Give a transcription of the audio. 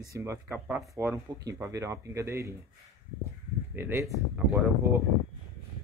De cima vai ficar para fora um pouquinho, para virar uma pingadeirinha. Beleza? Agora eu vou.